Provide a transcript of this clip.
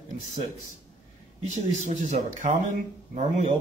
and 6. Each of these switches have a common, normally